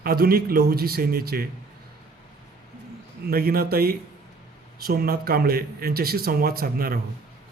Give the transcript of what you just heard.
आधुनिक लहुजी सेनेचे नगिनाताई सोमनाथ कांबळे यांच्याशी संवाद साधणार आहोत.